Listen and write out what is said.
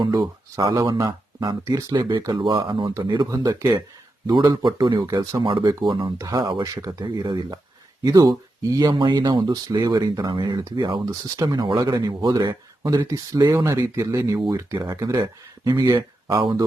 ಸಾಲವನ್ನ ನಾನು ತೀರಿಸಲೇಬೇಕಲ್ವಾ ಅನ್ನುವಂಥ ನಿರ್ಬಂಧಕ್ಕೆ ದೂಡಲ್ಪಟ್ಟು ನೀವು ಕೆಲಸ ಮಾಡಬೇಕು ಅನ್ನುವಂತಹ ಅವಶ್ಯಕತೆ ಇರೋದಿಲ್ಲ. ಇದು EMIನ ಒಂದು ಸ್ಲೇವರಿ ಅಂತ ನಾವೇನು ಹೇಳ್ತೀವಿ, ಆ ಒಂದು ಸಿಸ್ಟಮಿನ ಒಳಗಡೆ ನೀವು ಹೋದ್ರೆ ಒಂದು ರೀತಿ ಸ್ಲೇವ್ನ ರೀತಿಯಲ್ಲೇ ನೀವು ಇರ್ತೀರಾ. ಯಾಕಂದ್ರೆ ನಿಮಗೆ ಆ ಒಂದು